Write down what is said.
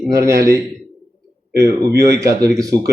എന്ന് പറഞ്ഞാൽ ഉപയോഗിക്കാത്തവർക്ക്.